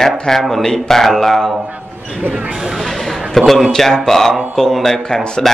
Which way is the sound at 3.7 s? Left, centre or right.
Centre.